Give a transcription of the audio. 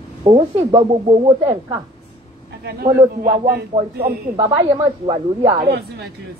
Òun sì gbọ́ gbogbo owó tẹ̀ ń kà. Wọ́n ló ti wá one point something. Bàbá yẹn mọ̀ sí wà lórí ààrẹ. Come and see my clothes.